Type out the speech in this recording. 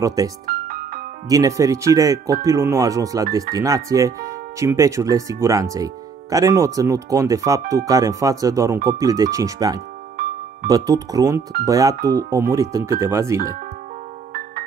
Protest. Din nefericire, copilul nu a ajuns la destinație, ci în beciurile siguranței, care nu au ținut cont de faptul că are în față doar un copil de 15 ani. Bătut crunt, băiatul a murit în câteva zile.